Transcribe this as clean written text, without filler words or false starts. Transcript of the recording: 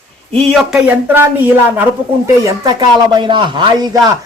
ఈ యొక్క యంత్రాన్ని ఇలా నడుపుకుంటే ఎంతకాలమైనా హాయిగా.